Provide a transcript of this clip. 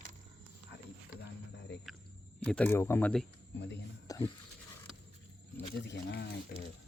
अरे, इथं जाणार डायरेक्ट. इथं घेऊ का मध्ये? मध्ये घे ना. थांब. मध्येच घे ना इथं.